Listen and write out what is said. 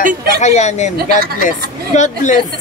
Kakayanin. God bless. God bless.